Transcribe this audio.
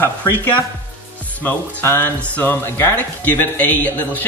Paprika, smoked, and some garlic. Give it a little shake.